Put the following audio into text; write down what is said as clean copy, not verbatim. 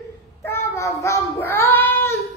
Tala mavambu.